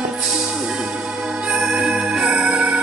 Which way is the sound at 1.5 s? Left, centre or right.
Centre.